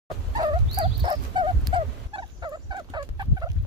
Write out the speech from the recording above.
(no speech)